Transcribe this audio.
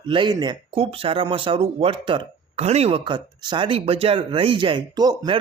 લઈને ખૂબ સારામાં સારું વળતર, ઘણી વખત સારી બજાર રહી જાય તો.